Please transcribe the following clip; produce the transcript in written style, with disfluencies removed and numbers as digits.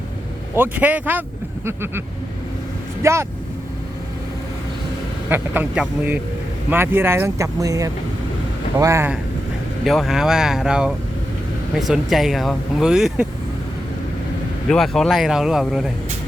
โอเคครับ สุดยอด ต้องจับมือ มาทีไรต้องจับมือครับ เพราะว่าเดี๋ยวหาว่าเราไม่สนใจเขามือ หรือว่าเขาไล่เราหรือเปล่าไม่รู้เลย